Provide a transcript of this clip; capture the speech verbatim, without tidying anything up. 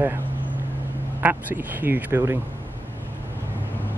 Absolutely huge building.